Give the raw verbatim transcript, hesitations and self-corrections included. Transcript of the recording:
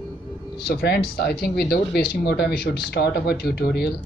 So friends, I think without wasting more time, we should start our tutorial.